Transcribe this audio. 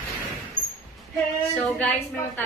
So guys, meron tayo.